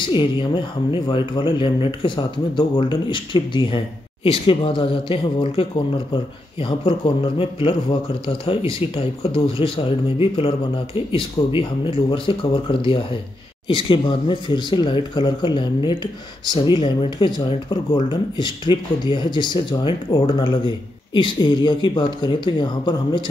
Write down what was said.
इस एरिया में हमने वाइट वाला लैमिनेट के साथ में दो गोल्डन स्ट्रिप दी हैं। इसके बाद आ जाते हैं वॉल के कॉर्नर पर। यहाँ पर कॉर्नर में पिलर हुआ करता था, इसी टाइप का दूसरी साइड में भी पिलर बना के इसको भी हमने लूवर से कवर कर दिया है। इसके बाद में फिर से लाइट कलर का लैमिनेट सभी लैमिनेट के जॉइंट पर गोल्डन स्ट्रिप को दिया है, जिससे जॉइंट ओड ना लगे। इस एरिया की बात करें तो यहाँ पर हमने